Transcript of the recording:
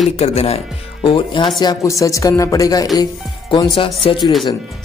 Click कर देना है और यहाँ से आपको सर्च करना पड़ेगा एक कौन सा सैचुरेशन।